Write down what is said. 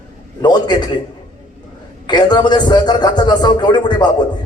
नोंद घेतली. केंद्रामध्ये सहकार खातं नसावं, केवढी मोठी बाब होती.